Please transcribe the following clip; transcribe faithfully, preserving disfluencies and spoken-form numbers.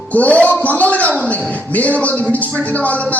కో కొల్లలుగా ఉన్నాయి. మేలు మంది విడిచిపెట్టిన వాళ్ళు ఉన్నారు.